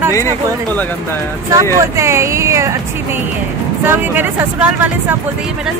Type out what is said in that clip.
नहीं, कौन बोला गंदा है? अच्छा सब बोलते हैं ये अच्छी नहीं है, सब ये मेरे ससुराल वाले सब बोलते हैं, ये मेरा।